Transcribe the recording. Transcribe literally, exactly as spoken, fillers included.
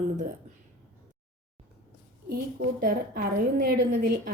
ഈ കൂട്ടർ അറിവ് നേടുന്നതിൽ.